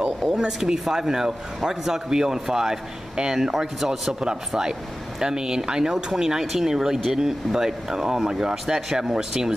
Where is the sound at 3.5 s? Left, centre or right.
Centre.